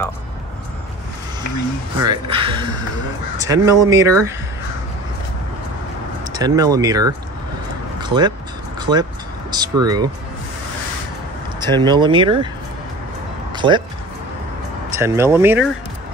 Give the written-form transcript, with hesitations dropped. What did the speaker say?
All right, 10 millimeter, 10 millimeter, clip, clip, screw, 10 millimeter, clip, 10 millimeter,